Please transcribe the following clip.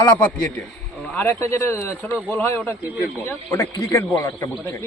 আলাপাতি এটা। আর একটা যেটা ছোট গোল হয় ওটা কি? ওটা ক্রিকেট বল একটা বলছে।